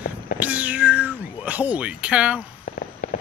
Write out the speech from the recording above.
Holy cow.